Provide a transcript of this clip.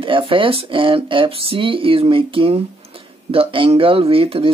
FS and FC is making the angle with.